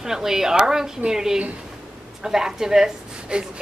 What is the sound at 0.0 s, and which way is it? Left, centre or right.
A woman's voice, centre.